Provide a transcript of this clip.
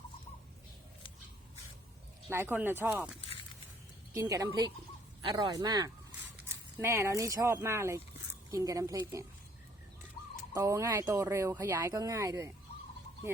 หลายคนน่ะชอบ กินกับน้ำพริก อร่อยมาก แม่เรานี่ชอบมากเลย กินกับน้ำพริกเนี่ย โตง่ายโตเร็วขยายก็ง่ายด้วย